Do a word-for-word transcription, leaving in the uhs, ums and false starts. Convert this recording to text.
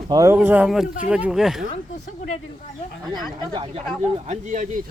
아, 여기서 한번 찍어주게. 안고 서고 그래야 되는 거 아니야? 아니, 아니, 앉아, 앉아, 앉아, 앉아야지.